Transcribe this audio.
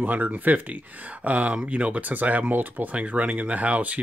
250. You know, but since I have multiple things running in the house, you